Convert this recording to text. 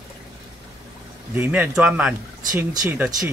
里面装满氢气的气。